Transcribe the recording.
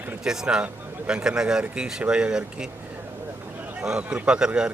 ఇక్కడ చేసిన వెంకన్న గారికి, శివయ్య గారికి, కృపాకర్ గారికి.